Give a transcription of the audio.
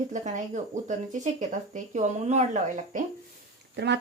घेतलं का नाही उतरण्याची शक्यता असते किंवा मग नॉड लावायला लागते. तर मग.